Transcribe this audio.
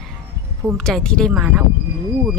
ภูมิใจที่ได้มานะโอ้โห